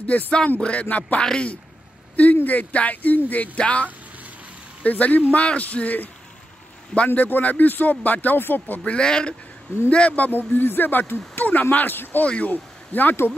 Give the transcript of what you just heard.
Décembre na Paris. Ingeta, ingeta, ezali marche. Bandeko na biso bataillon Front populaire nde bamobilize bato tu na marche oyo. Yango.